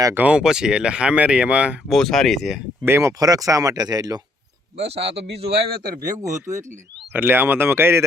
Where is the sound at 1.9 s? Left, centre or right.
Centre.